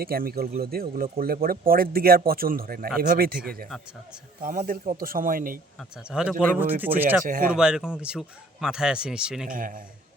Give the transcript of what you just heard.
কেমিক্যালগুলো দিয়ে ওগুলো করলে পরে পরের দিকে আর পচন ধরে না, এভাবেই থেকে যায়। আচ্ছা আচ্ছা। তো আমাদের কত সময় নেই। আচ্ছা আচ্ছা, হয়তো জন্য এভাবেই পড়ে পরবর্তীতে চেষ্টা আছে, হ্যাঁ। করবা, এরকম কিছু মাথায় আছে নিশ্চয়ই নাকি? হ্যাঁ।